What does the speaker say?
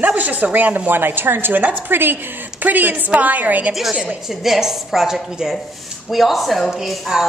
That was just a random one I turned to, and that's pretty inspiring. In addition to this project we did, we also gave out.